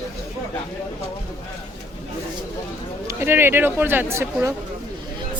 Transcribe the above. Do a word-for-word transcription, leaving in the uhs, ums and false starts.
এটা রেডের ওপর যাচ্ছে পুরো।